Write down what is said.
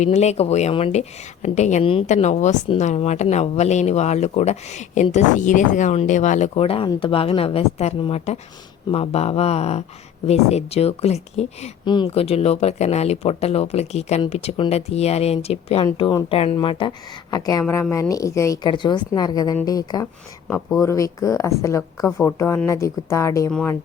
వినలేకపోయామండి. అంటే ఎంత నవ్వు వస్తుందో అనమాట. నవ్వలేని వాళ్ళు కూడా, ఎంతో సీరియస్గా ఉండే వాళ్ళు కూడా అంత బాగా నవ్వేస్తారనమాట. మా బావ వేసే జోకులకి కొంచెం లోపలికి అనాలి, పొట్ట లోపలికి కనిపించకుండా తీయాలి అని చెప్పి అంటూ ఉంటాడనమాట ఆ కెమెరామ్యాన్ని. ఇక ఇక్కడ చూస్తున్నారు కదండి, ఇక మా పూర్వీక్ అసలు ఒక్క ఫోటో అన్న దిగుతాడేమో.